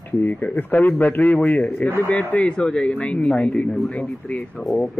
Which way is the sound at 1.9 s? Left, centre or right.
Left.